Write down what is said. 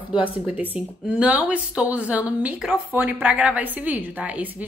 Do A55. Não estou usando microfone pra gravar esse vídeo, tá? Esse vídeo